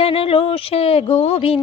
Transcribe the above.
ஜனலோஷ Govind.